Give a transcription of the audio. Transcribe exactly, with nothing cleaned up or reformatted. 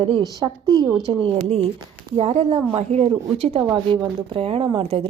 ಶಕ್ತಿ ಯೋಜನೆಯಲ್ಲಿ ಯಾರೆಲ್ಲ ಮಹಿಳೆಯರು ಉಚಿತವಾಗಿ ಒಂದು ಪ್ರಯಾಣ ಮಾಡ್ತಾಯಿದ್ರು.